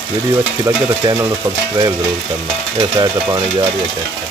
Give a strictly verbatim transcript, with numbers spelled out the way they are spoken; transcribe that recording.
Video अच्छी लगे तो चैनल को सब्सक्राइब जरूर करना। इस साइड से पानी जा रही है, चेक।